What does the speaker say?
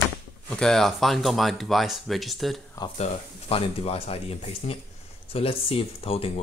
Okay, I finally got my device registered after finding the device ID and pasting it. So let's see if the whole thing works.